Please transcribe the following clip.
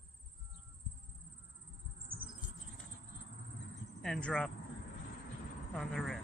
And drop on the wrist.